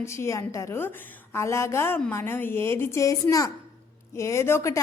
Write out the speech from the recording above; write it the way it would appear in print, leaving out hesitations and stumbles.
అంటారు. అలాగా మనం ఏది చేసినా ఏదో ఒకటి.